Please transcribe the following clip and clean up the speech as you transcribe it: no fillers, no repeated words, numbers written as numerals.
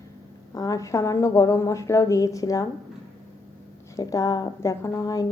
আর সামান্য গরম মশলাও দিয়েছিলাম, সেটা দেখানো হয়নি।